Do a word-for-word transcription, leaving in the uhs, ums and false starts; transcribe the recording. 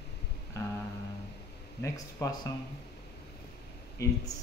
Uh, next person is.